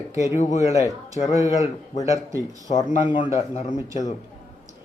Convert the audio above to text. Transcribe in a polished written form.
കെരൂബുകളെ ചിറകുകൾ വിടർത്തി സ്വർണം കൊണ്ട് നിർമ്മിച്ചതും.